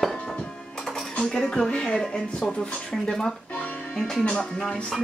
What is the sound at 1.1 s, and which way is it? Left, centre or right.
Speech, centre.